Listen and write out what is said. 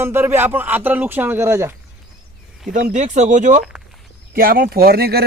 नंतर भी आपण अतरा नुकसान कराचा की तम देख सको छो की आपण फवारणी करे।